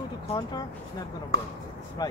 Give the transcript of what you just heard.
To counter, it's not gonna work. Right.